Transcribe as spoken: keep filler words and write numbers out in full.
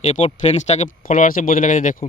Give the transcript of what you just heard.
এরপর ফ্রেন্ডস তাকে ফলোয়ার্সে বদলে গেছে, দেখুন।